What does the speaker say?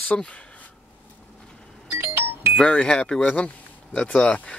Very happy with them. That's a